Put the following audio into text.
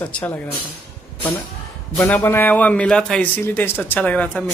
अच्छा लग रहा था, बना बनाया हुआ मिला था इसीलिए टेस्ट अच्छा लग रहा था।